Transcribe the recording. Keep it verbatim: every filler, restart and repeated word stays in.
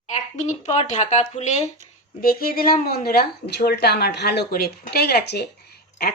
এক মিনিট পর ঢাকা খুলে দেখিয়ে দিলাম বন্ধুরা, ঝোলটা আমার ভালো করে ফুটে গেছে।